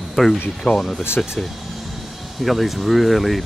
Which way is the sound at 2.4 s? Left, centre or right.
Centre.